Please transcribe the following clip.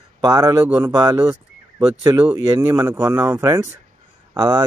పారలు, గుణపాలు, బొచ్చులు ఇవన్నీ మనం కొన్నాము ఫ్రెండ్స్. అలా.